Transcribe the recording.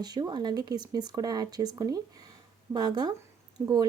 అలాగే కిస్మిస్ కూడా యాడ్ చేసుకుని బాగా గోల్డెన్.